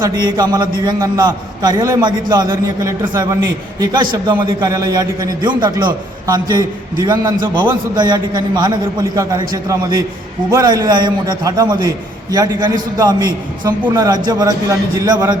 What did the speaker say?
साठी एक आम्हाला दिव्यांगांना कार्यालय मागितलं. आदरणीय कलेक्टर साहेबांनी एकाच शब्दामध्ये कार्यालय या ठिकाणी देऊन टाकलं. आमचे दिव्यांगांचं भवनसुद्धा या ठिकाणी महानगरपालिका कार्यक्षेत्रामध्ये उभं राहिलेलं आहे मोठ्या थाटामध्ये. या ठिकाणीसुद्धा आम्ही संपूर्ण राज्यभरातील आणि जिल्ह्याभरातील.